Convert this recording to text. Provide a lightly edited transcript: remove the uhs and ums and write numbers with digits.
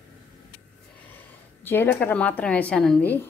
జీలకర్ర మాత్రం వేసానండి.